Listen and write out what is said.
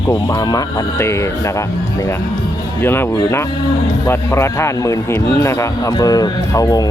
กลุ่มอามะพันเตนะครับนี่ครับ อยู่ณวัดพระธาตุหมื่นหินนะครับอำเภอเขาวง